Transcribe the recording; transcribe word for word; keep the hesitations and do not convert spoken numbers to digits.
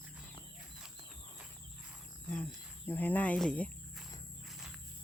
นั่นอยู่ให้หน้าอีหลี